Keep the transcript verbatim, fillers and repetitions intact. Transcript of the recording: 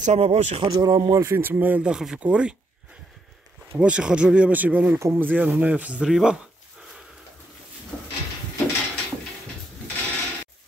ما بغاوش يخرجوا، راهم موالفين تمايا لداخل في الكوري، ما بغاوش يخرجوا ليا باش يبانوا لكم مزيان هنايا في الزريبه.